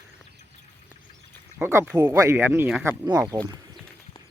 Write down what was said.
ผมก็ผูกไว้แบบนี้นะครับงัวผม